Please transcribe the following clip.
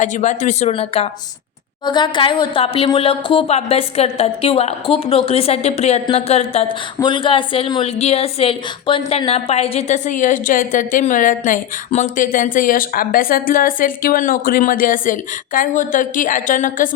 अजिबात विसरू नका. बघा काय होतं, आपली मुलं खूप अभ्यास करतात किंवा खूप नोकरीसाठी प्रयत्न करतात, मुलगा असेल मुलगी असेल, पण त्यांना पाहिजे तसं यश जे आहे तर ते मिळत नाही. मग ते त्यांचं यश अभ्यासातलं असेल किंवा नोकरीमध्ये असेल. काय होतं की अचानकच.